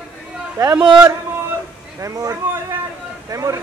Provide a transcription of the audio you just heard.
Taimur. Taimur. Taimur.